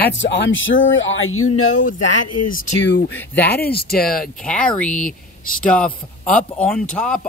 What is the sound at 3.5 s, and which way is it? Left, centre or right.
Speech, left.